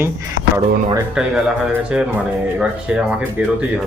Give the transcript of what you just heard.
কারণ অনেকটাই বেলা হয়ে গেছে, মানে এবার খেয়ে আমাকে বেরোতেই হবে।